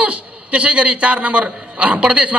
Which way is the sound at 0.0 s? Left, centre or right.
Right.